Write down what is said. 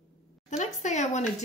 The next thing I want to